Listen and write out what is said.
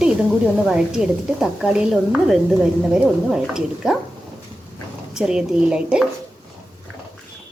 ഇതും കൂടി ഒന്ന് വഴറ്റിയെടുത്തിട്ട് തക്കാളിയിൽ ഒന്ന് വെന്ത് വരുന്നവരെ ഒന്ന് വഴറ്റിയെടുക്കാം, ചെറിയ തീയിലായിട്ട്.